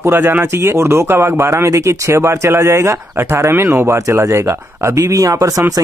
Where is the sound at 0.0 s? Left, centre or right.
Right.